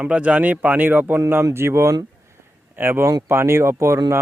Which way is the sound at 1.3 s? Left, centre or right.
Right.